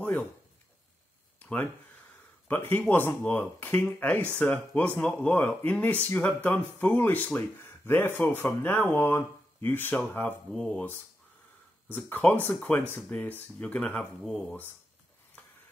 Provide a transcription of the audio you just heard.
Loyal, right? But he wasn't loyal. King Asa was not loyal. In this you have done foolishly. Therefore, from now on, you shall have wars. As a consequence of this, you're going to have wars.